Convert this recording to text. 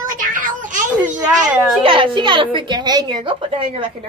She got a freaking hanger. Go put the hanger back in there.